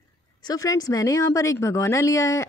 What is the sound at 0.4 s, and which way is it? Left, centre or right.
Speech, centre.